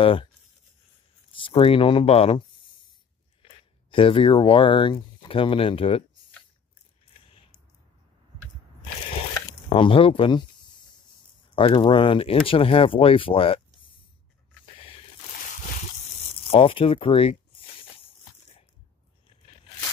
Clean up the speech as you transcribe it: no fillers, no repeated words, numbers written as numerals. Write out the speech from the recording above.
Screen on the bottom. Heavier wiring coming into it. I'm hoping I can run inch and a half lay flat off to the creek.